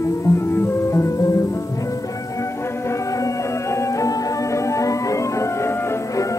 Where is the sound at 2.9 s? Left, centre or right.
Left.